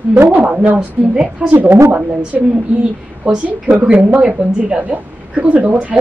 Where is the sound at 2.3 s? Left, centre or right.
Centre.